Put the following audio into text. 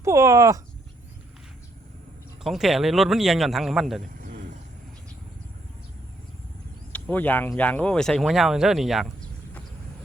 พวกของแท้เลยรถมันเอียงย้อนถังน้ำมันเดี๋ยวนี้ โอ้ยางโอ้ไปใส่หัวยาวเลยเด้อนี่ยาง